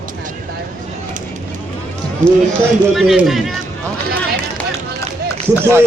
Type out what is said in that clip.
ทีมแต้มเดียวเกม 14